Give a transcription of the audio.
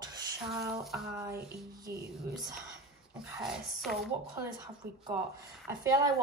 Shall I use? Okay, so what colours have we got? I feel I